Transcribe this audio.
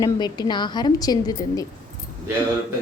మనం పెట్టిన ఆహారం చెందుతుంది. దేవరపల్లి.